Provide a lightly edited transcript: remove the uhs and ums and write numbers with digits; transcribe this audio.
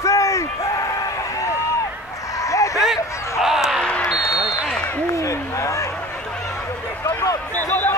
Save!